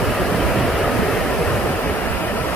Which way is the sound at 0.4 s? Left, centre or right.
Centre.